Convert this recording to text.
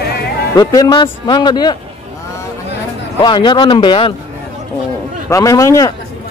Rutin Mas, mang ka dia? Oh, anyar, oh nembean. Oh, rame mangnya.